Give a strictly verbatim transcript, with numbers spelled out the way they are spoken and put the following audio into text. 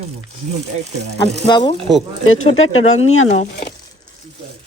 বাবু, এ ছোট একটা রং নিয়ে আনো।